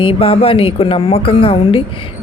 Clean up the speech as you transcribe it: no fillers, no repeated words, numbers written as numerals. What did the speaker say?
నీ బాబా నీకు నమ్మకంగా ఉండి.